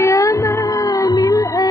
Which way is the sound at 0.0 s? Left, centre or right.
Left.